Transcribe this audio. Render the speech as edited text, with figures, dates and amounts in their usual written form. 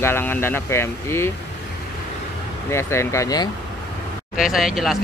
Galangan dana PMI. Ini STNK-nya. Oke, saya jelaskan.